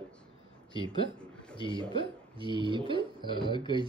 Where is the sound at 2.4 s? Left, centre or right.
Centre.